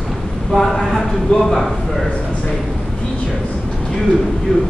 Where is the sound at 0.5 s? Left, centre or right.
Centre.